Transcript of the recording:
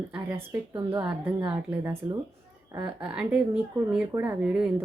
ఆ రెస్పెక్ట్ ఉందో అర్థం కావట్లేదు అసలు. అంటే మీరు కూడా ఆ వీడియో ఎంత.